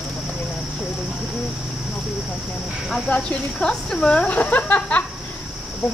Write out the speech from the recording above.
I'm gonna share the interview. I'll be with my family. I got you a new customer.